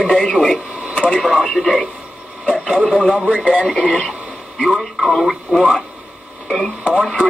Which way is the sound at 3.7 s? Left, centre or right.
Centre.